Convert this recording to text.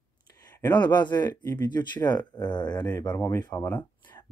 اینا بعض این ویدیو چی را یعنی بر ما میفهمنه؟